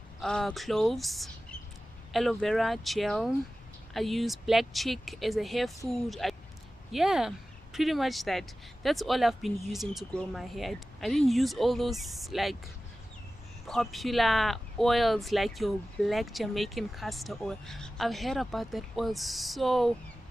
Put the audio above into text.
Cloves, aloe vera gel. I use Black Chick as a hair food. Yeah, pretty much that. That's all I've been using to grow my hair. I didn't use all those like popular oils like your black Jamaican castor oil. I've heard about that oil so